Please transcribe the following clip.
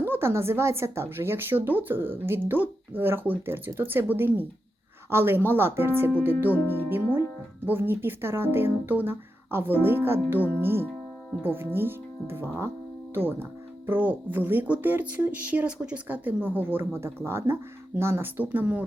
Нота називається так же. Якщо до, від до рахуємо терцію, то це буде мі. Але мала терція буде до мі бемоль, бо в ній півтора тона, а велика до мі, бо в ній 2 тона. Про велику терцію, ще раз хочу сказати, ми говоримо докладно на наступному.